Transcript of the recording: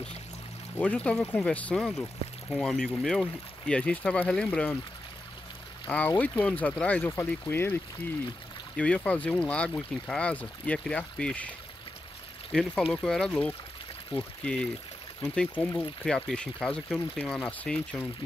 Hoje eu estava conversando com um amigo meu e a gente estava relembrando. Há 8 anos atrás eu falei com ele que eu ia fazer um lago aqui em casa, ia criar peixe. Ele falou que eu era louco, porque não tem como criar peixe em casa, que eu não tenho uma nascente, eu não